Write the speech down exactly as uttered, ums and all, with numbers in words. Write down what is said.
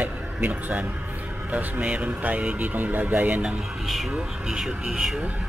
Binuksan. Tapos mayroon tayo ditong lagayan ng tissue, tissue, tissue.